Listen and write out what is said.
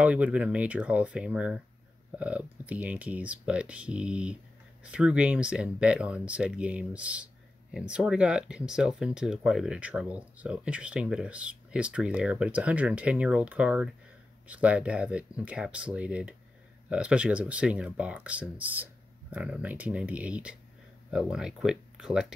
Probably would have been a major Hall of Famer with the Yankees, but he threw games and bet on said games and sort of got himself into quite a bit of trouble. So interesting bit of history there, but it's a 110-year-old card. Just glad to have it encapsulated, especially because it was sitting in a box since, I don't know, 1998, when I quit collecting.